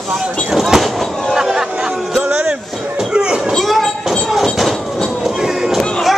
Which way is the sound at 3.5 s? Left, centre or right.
Centre.